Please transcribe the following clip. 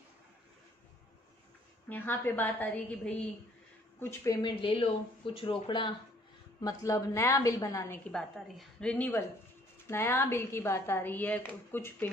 यहाँ पे बात आ रही है कि भाई कुछ पेमेंट ले लो, कुछ रोकड़ा, मतलब नया बिल बनाने की बात आ रही है, रिन्यूअल, नया बिल की बात आ रही है, कुछ।